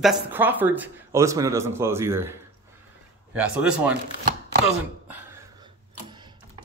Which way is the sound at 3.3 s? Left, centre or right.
Centre.